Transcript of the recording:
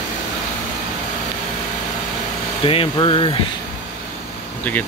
Damper to get